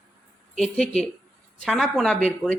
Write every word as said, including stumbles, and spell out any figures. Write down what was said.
এ থেকে ছানাপোনা বের করে।